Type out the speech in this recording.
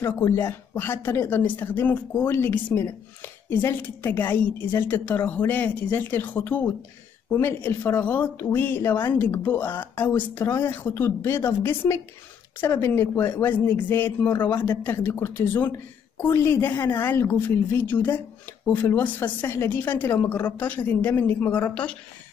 كلها، وحتى نقدر نستخدمه في كل جسمنا. إزالة التجاعيد، إزالة الترهلات، إزالة الخطوط وملء الفراغات. ولو عندك بقع أو استراية خطوط بيضة في جسمك بسبب انك وزنك زاد مرة واحدة، بتاخدي كورتيزون، كل ده هنعالجه في الفيديو ده وفي الوصفة السهلة دي. فانت لو ما جربتهاش هتندمي انك ما جربتهاش.